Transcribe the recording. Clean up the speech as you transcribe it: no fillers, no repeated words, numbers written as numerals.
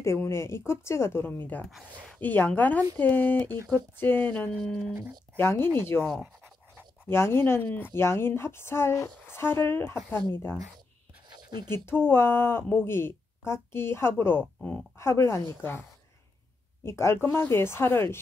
대운에 이 겁재가 들어옵니다. 이 양간한테 이 겁재는 양인이죠. 양인은 양인 합살, 살을 합합니다. 이 기토와 목이 각기 합으로 합을 하니까 이 깔끔하게 살을.